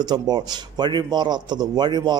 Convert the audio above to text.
മ്പോൾ വഴിമാറാത്തത് വഴിമാറും.